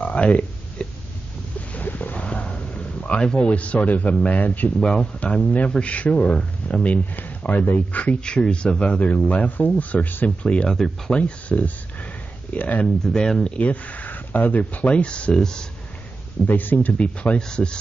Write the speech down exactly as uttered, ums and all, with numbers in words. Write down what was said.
I, I've always sort of imagined, well, I'm never sure. I mean, are they creatures of other levels or simply other places? And then if other places, they seem to be places.